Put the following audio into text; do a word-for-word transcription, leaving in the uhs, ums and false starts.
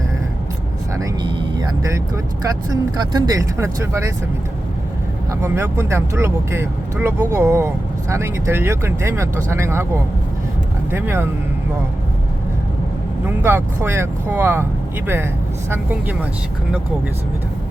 산행이 안 될 것 같은, 같은데 일단은 출발했습니다. 한번 몇 군데 한번 둘러볼게요. 둘러보고 산행이 될 여건이 되면 또 산행하고, 안 되면 뭐 눈과 코에 코와 입에 산 공기만 실컷 넣고 오겠습니다.